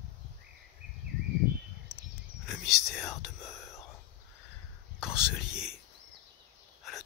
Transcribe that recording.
Le mystère demeure. Cancelier à la